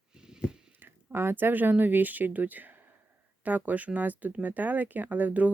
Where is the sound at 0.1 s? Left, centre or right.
Centre.